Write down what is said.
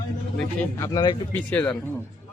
দেখি আপনারা একটু পিছিয়ে যান।